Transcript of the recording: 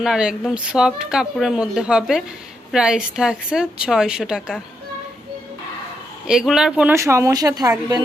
আর একদম সফট কাপড়ের মধ্যে হবে। প্রাইস থাকছে 600 টাকা। এগুলার কোনো সমস্যা থাকবে না।